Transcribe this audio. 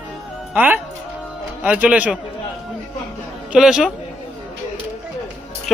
হ্যাঁ, আর চলে এসো, চলে এসো।